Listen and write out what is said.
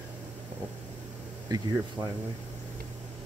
Oh, you can hear it fly away.